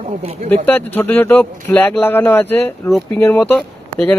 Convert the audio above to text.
দেখতে পাচ্ছি ছোট ছোট ফ্ল্যাগ লাগানো আছে রোপিং এর মতো। এখানে।